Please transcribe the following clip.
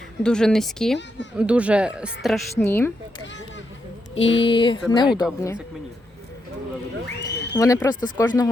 Дуже низькі, дуже страшні і неудобні. Вони просто з кожного.